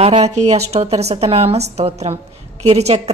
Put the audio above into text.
వారాహి అష్టోత్తర శతనామ స్తోత్రం. కిరిచక్ర.